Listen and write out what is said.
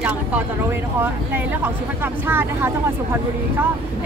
อย่างต่อจากโรงเรียนนะคะในเรื่องของชุดประจำชาตินะคะ จังหวัดสุพรรณบุรีก็